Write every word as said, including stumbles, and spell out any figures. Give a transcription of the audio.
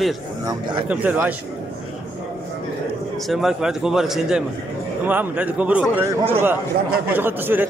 خير. كم تلو عايش. السلام عليكم، عيدكم مبارك سنين دايما. محمد عيدكم مبروك. تاخذ تصوير.